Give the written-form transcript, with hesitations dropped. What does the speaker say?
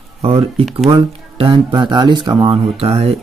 और equal tan 45 का मान होता है।